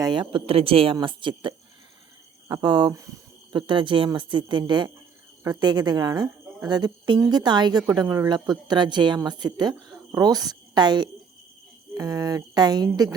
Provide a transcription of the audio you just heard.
പുത്രജയ മസ്ജിദ്. അപ്പോൾ പുത്രജയ മസ്ജിദിന്റെ പ്രത്യേകതകളാണ്, അതായത് പിങ്ക് താഴികക്കുടങ്ങളുള്ള പുത്രജയ മസ്ജിദ്, റോസ് ടൈൻഡ്.